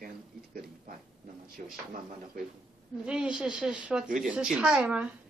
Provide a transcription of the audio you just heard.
一个礼拜，让他休息，慢慢的恢复。你的意思是说有一点吃菜吗？